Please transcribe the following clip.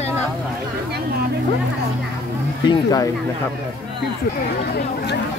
ปิ้งไก่นะครับ